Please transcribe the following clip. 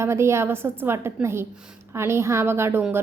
मध्ये यावंसंच वाटत नाही. आणि हा बघा डोंगर.